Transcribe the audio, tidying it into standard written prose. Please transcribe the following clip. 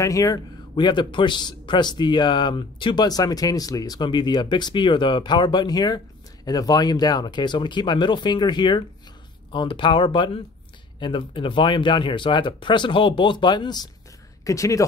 Here, we have to press the two buttons simultaneously. It's going to be the Bixby or the power button here and the volume down. Okay, so I'm going to keep my middle finger here on the power button and the volume down here. So I have to press and hold both buttons, continue to